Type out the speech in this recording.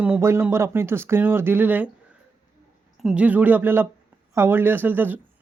Mobile number आपण इथं स्क्रीनवर दिलेला आहे. जी जोडी आपल्याला आवडली असेल त्या.